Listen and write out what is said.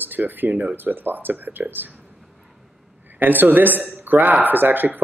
to a few nodes with lots of edges. And so this graph is actually